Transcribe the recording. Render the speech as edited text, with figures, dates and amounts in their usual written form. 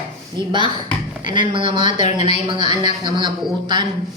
Di ba? Tanan mga mother nga naay mga anak nga mga buutan.